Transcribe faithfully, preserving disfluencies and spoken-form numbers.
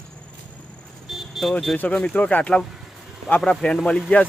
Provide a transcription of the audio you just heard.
તો જોઈ શકો મિત્રો કે આટલા આપણા ફ્રેન્ડ મળી ગયા.